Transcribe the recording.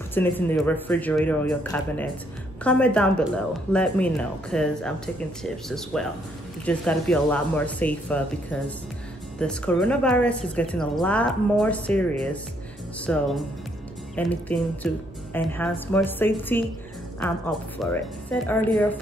Putting it in your refrigerator or your cabinet? Comment down below. Let me know, because I'm taking tips as well. You just got to be a lot more safer because this coronavirus is getting a lot more serious. So anything to enhance more safety, I'm up for it. I said earlier,